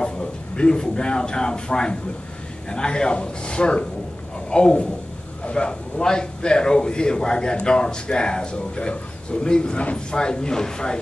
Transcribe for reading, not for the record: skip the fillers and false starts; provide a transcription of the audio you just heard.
Of beautiful downtown Franklin, and I have a circle, an oval, about like that over here where I got dark skies, okay? So needless, I'm fighting, you know, fighting.